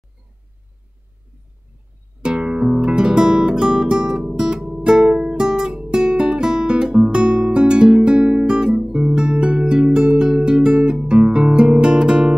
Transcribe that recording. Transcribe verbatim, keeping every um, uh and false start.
(no speech)